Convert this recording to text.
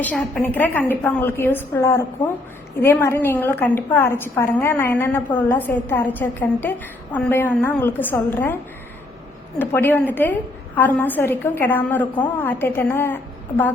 Share பண்ணிக்கிறேன். கண்டிப்பாக உங்களுக்கு யூஸ்ஃபுல்லாக இருக்கும். இதே மாதிரி நீங்களும் கண்டிப்பாக அரைச்சி பாருங்கள். நான் என்னென்ன பொருள்லாம் சேர்த்து அரைச்சிருக்கேன்ட்டு ஒன் பை ஒன்னாக உங்களுக்கு சொல்கிறேன். இந்த பொடி வந்துட்டு 6 மாதம் வரைக்கும் கெடாமல் இருக்கும். அட்டேட்டன பாக்ஸ்.